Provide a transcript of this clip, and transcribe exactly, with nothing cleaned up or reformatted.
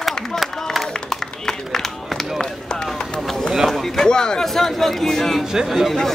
¿Qué está pasando aquí?